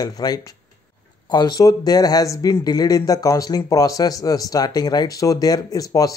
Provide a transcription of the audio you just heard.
right? Also, there has been delayed in the counseling process starting, right? So there is possible.